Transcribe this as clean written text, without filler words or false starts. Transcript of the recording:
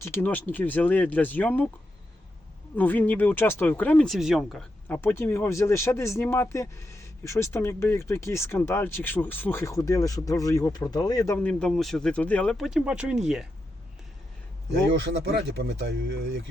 Ті кіношники взяли для зйомок. Ну, він ніби участвував в Кременці в зйомках, а потім його взяли ще десь знімати. І щось там, якби як то якийсь скандальчик, слухи ходили, що вже його продали давним-давно сюди-туди, але потім бачу, він є. Я його ще на параді пам'ятаю, як.